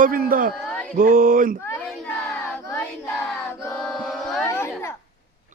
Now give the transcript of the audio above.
Govinda Govinda.